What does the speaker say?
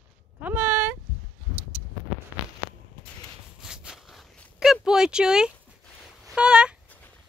Come on. Good boy, Chewy. 过来。